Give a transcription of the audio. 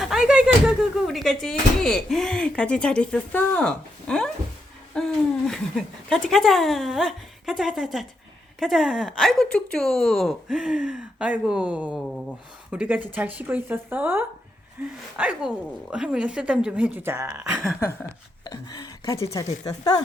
아이고 아이고 아이고 아이고, 우리 가지 잘 있었어? 응? 응. 가지 가자 가자 가자 가자 가자. 아이고 쭉쭉. 아이고 우리 가지 잘 쉬고 있었어? 아이고 할머니가 쓰담 좀 해주자. 가지 잘 있었어?